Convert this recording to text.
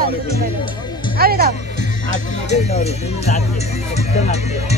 आयो त। आत्तिएकै यिनीहरू। एकदम आत्तिए।